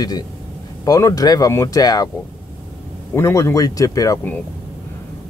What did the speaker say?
Paunodhiraivha mota yako, unenge uchingoitepera kunoko.